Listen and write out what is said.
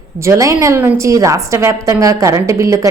July నెల నుంచి రాష్ట్ర వ్యాప్తంగా కరెంటు బిల్లు.